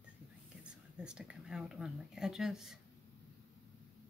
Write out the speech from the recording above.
Let's see if I can get some of this to come out on my edges.